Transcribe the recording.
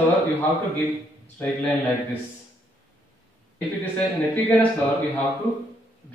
Flower, you have to give straight line like this. If it is an epigynous flower, you have to